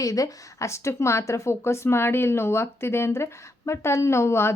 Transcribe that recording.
ಇದೆ ಅಷ್ಟಕ್ಕೆ ಮಾತ್ರ ಫೋಕಸ್ ಮಾಡಿ. ಇಲ್ಲಿ ನೋವಾಗ್ತಿದೆ ಅಂದರೆ, ಬಟ್ ಅಲ್ಲಿ ನೋವು.